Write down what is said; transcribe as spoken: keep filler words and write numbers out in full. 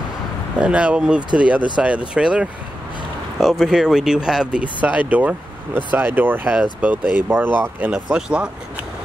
And now we'll move to the other side of the trailer. Over here we do have the side door. The side door has both a bar lock and a flush lock.